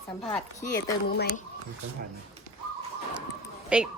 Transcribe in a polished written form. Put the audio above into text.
สัมผัส creator มือไหม สัมผัสนะ เป็น